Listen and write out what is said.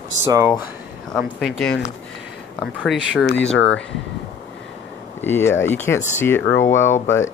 So I'm thinking, I'm pretty sure these are, yeah, you can't see it real well, but